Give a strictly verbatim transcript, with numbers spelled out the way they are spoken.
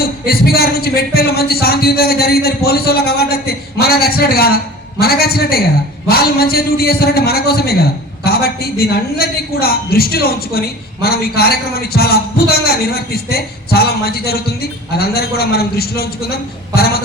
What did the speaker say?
SP గారి నుంచి మెట్పల్లిలో మంచి శాంతియుతంగా జరిగిందని పోలీసు వాళ్ళకి అవార్డు వస్తే మనకు వచ్చినట్టు కాదా? మనకు వచ్చినట్టే కదా. వాళ్ళు మంచిగా డ్యూటీ చేస్తారంటే మన కోసమే కదా. కాబట్టి దీని అందరినీ కూడా దృష్టిలో ఉంచుకొని మనం ఈ కార్యక్రమాన్ని చాలా అద్భుతంగా నిర్వర్తిస్తే చాలా మంచి జరుగుతుంది. అది అందరినీ కూడా మనం దృష్టిలో ఉంచుకుందాం. పరమత.